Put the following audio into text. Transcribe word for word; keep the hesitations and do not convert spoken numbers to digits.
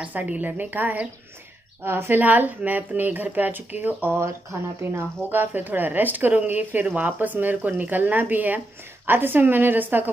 ऐसा डीलर ने कहा है। फ़िलहाल मैं अपने घर पे आ चुकी हूँ और खाना पीना होगा, फिर थोड़ा रेस्ट करूँगी, फिर वापस मेरे को निकलना भी है। आते समय मैंने रास्ता का।